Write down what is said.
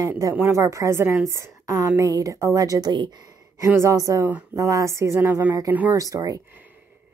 That one of our presidents made, allegedly. It was also the last season of American Horror Story.